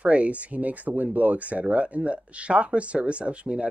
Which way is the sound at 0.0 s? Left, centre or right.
Right.